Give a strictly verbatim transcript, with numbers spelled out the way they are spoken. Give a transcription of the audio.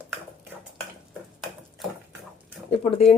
ఇప్పుడు దీన్ని.